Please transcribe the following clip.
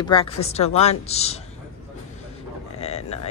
Breakfast or lunch. And